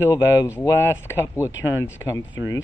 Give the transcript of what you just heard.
Till those last couple of turns come through.